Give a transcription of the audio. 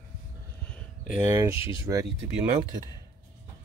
And she's ready to be mounted.